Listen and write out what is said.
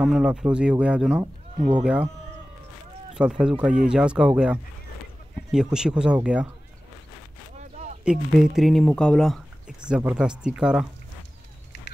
सामने वाला फिरोजी हो गया जो ना वो हो गया उस्ताद फैजू का, ये इजाज़ का हो गया, ये खुशी खुशा हो गया। एक बेहतरीन मुकाबला, एक ज़बरदस्त तिकारा।